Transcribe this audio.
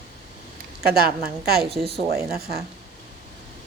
กระดาษหนังไก่สวยๆนะคะ